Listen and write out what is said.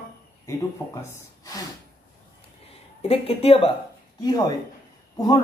এইটো ফ'কাছ। এতিয়া কেতিয়াবা কি হয়, পোহৰ।